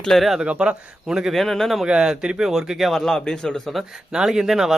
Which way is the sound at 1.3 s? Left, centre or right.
Centre.